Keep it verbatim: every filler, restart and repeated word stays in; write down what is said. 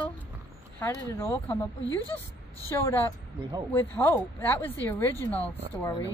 How did it all come up? You just showed up With Hope. With Hope. That was the original story.